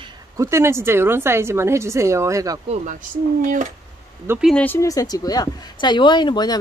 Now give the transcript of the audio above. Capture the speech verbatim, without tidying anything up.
그때는 진짜 요런 사이즈만 해주세요 해갖고 막 십육, 높이는 십육 센티미터고요. 자, 요 아이는 뭐냐면